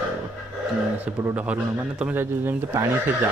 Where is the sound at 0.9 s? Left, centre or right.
Centre.